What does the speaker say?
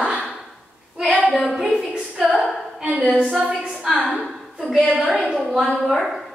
We add the prefix ke and the suffix an together into one word.